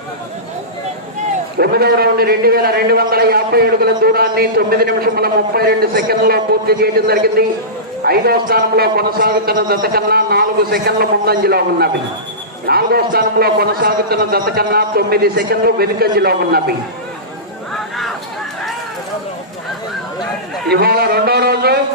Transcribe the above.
తొమ్మిదవ రౌండ్ 2250 అడుగుల దూరాన్ని 9 నిమిషముల 32 సెకండ్లలో పూర్తి చేయడం జరిగింది. ఐదవ స్థానంలో కొనసాగుతున్న జత కన్నా 4 సెకండ్ల ముందంజలో ఉన్నవి. నాలుగో స్థానంలో కొనసాగుతున్న జత కన్నా 9 సెకండ్లు వెనుకంజలో ఉన్నవి. ఇవాళ రెండో రోజు.